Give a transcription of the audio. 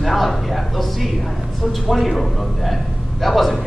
Personality gap, they'll see some 20-year-old wrote that. That wasn't